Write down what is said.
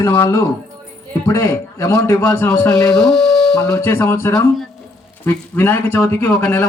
వాళ్ళు ఇప్పుడే అమౌంట్ ఇవ్వాల్సిన అవసరం లేదు. మళ్ళీ వచ్చే సంవత్సరం వినాయక చవితికి ఒక నెల.